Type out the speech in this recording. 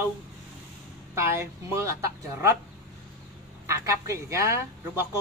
តែមើលអត្តចរិតអាកប្បកិរិយារបស់កូន។